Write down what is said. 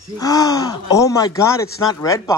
Oh my God, it's not Redbox.